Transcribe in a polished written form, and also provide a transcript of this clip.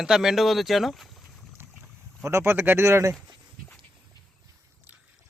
ఎంత మెండుగా ఉంది చేను. ఉన్నపోతే గడ్డి చూడండి.